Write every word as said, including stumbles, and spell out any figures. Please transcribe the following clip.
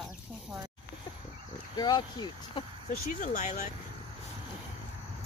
So hard. They're all cute. So she's a lilac.